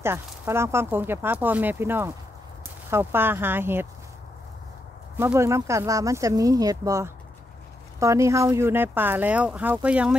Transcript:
จ้ะ ฝรั่งฝั่งโขงจะพาพ่อแม่พี่น้องเข้าป่าหาเห็ด มาเบิ่งนำกันว่ามันจะมีเห็ดบ่ ตอนนี้เฮาอยู่ในป่าแล้ว เฮาก็ยังไม่